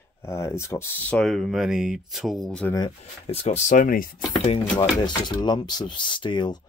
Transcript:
It's got so many tools in it. It's got so many things like this, just lumps of steel.